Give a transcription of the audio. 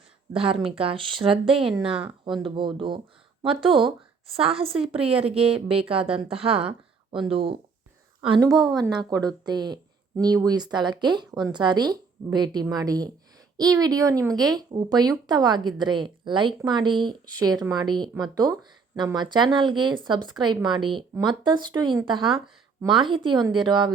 ಧಾರ್ಮಿಕ ಶ್ರದ್ಧೆಯನ್ನು ಹೊಂದಬಹುದು ಮತ್ತು ಸಾಹಸಿ ಪ್ರಿಯರಿಗೆ ಬೇಕಾದಂತಹ ಒಂದು ಅನುಭವವನ್ನು ಕೊಡುತ್ತೆ. ನೀವು ಈ ಸ್ಥಳಕ್ಕೆ ಒಂದು ಸಾರಿ ಭೇಟಿ ಮಾಡಿ. ಈ ವಿಡಿಯೋ ನಿಮಗೆ ಉಪಯುಕ್ತವಾಗಿದ್ದರೆ ಲೈಕ್ ಮಾಡಿ, ಶೇರ್ ಮಾಡಿ ಮತ್ತು ನಮ್ಮ ಚಾನಲ್ಗೆ ಸಬ್ಸ್ಕ್ರೈಬ್ ಮಾಡಿ. ಮತ್ತಷ್ಟು ಇಂತಹ ಮಾಹಿತಿ ಹೊಂದಿರುವ.